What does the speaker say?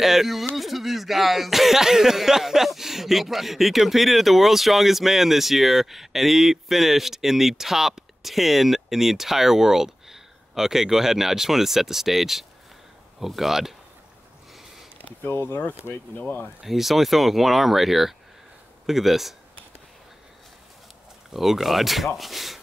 If you lose to these guys, he competed at the World's Strongest Man this year, and he finished in the top 10 in the entire world. Okay, go ahead now. I just wanted to set the stage. Oh God. You feel an earthquake, you know why. He's only throwing with one arm right here. Look at this. Oh God. Oh.